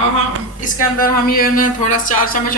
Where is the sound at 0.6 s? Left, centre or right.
Left.